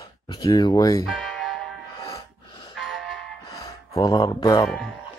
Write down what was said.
Mysterious way for a lot of battle.